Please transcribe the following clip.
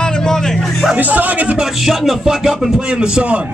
This song is about shutting the fuck up and playing the song.